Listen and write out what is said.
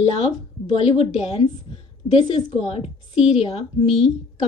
Love, Bollywood dance, this is God, Syria, me.